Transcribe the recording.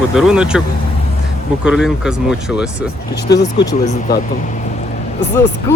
Подаруночок, бо Каролінка змучилася. Чи ти заскучилась за татом?